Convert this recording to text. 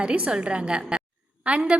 சொல்கிறாங்க. அந்த.